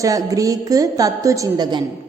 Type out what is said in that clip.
Greek തത്വചിന്തകൻ.